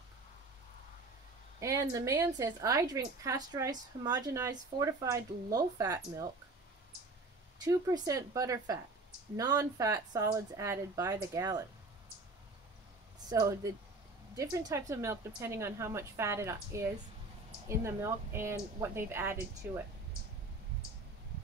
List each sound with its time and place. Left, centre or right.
1.6 s a woman's voice: centre
7.6 s a woman's voice: centre
13.3 s a woman's voice: centre